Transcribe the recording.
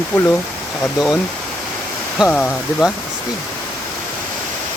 Pulo, tsaka doon. Ha, 'di ba? Astig.